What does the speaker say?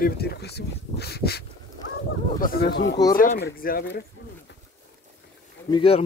ብትሄድ እኮ አስበው። በሱም ከወረድክ ሲያምር እግዚአብሔር። የሚገርም።